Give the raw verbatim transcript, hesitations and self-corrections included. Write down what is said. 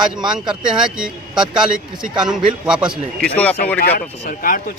आज मांग करते हैं कि तत्काल कृषि कानून बिल वापस ले। किसको आप लोगों ने ज्ञापन? सरकार तो।